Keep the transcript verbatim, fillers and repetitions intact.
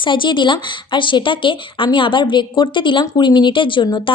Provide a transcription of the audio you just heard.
সাজিয়ে দিলাম আর সেটাকে আমি আবার ব্রেক করতে দিলাম কুড়ি মিনিটের জন্য।